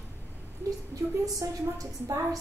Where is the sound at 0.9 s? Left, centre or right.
Right.